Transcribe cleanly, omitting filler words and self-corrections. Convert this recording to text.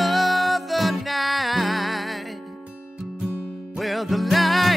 Other night, well, the light.